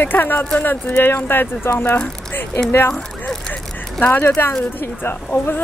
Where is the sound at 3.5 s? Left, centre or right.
Left.